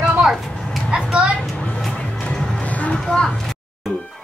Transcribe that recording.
Got Mark. That's good.